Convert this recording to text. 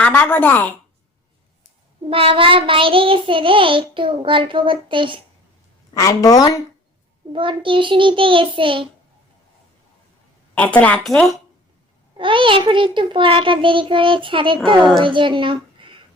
বাবা কোথায়? বাবা বাইরে গেছে রে, একটু গল্প করতে। আর বোন? বোন টিউশনিতে গেছে। এত রাত্রে? ওই এখন একটু পড়াটা দেরি করে ছাড়ে তো, ওই জন্য।